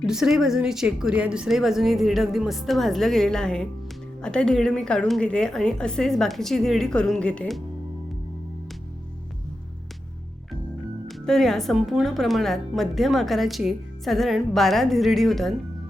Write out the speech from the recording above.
दुसऱ्याही बाजूने चेक करूया. दुसऱ्याही बाजूने धिरडं अगदी मस्त भाजलं गेलेलं आहे. आता धिरडं मी काढून घेते आणि असेच बाकीची धिरडी करून घेते. तर या संपूर्ण प्रमाणात मध्यम आकाराची साधारण 12 धिरडी होतात.